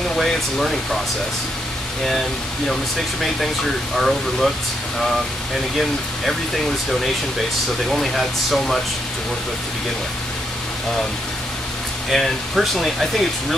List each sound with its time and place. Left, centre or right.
0.2 s speech: centre
2.7 s speech: centre
7.9 s speech: centre
12.1 s speech: centre